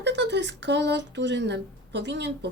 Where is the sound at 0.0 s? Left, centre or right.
Right.